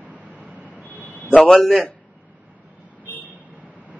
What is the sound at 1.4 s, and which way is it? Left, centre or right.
Speech, centre.